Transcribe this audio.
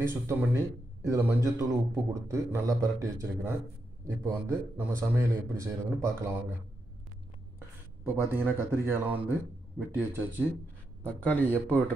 சுத்தம் பண்ணி இதில் மஞ்சத்தூள் உப்பு கொடுத்து நல்லா பிரட்டி வச்சுருக்கிறேன். இப்போ வந்து நம்ம சமையல் எப்படி செய்கிறதுன்னு பார்க்கலாம் வாங்க. இப்போ பார்த்தீங்கன்னா கத்திரிக்காயெல்லாம் வந்து வெட்டி வச்சாச்சு. தக்காளி எப்போ வெட்டுறது?